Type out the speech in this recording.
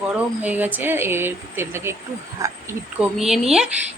গরম হয়ে গেছে, এর তেলটাকে একটু হিট কমিয়ে নিয়ে।